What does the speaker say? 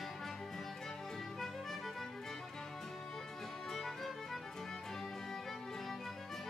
(no speech)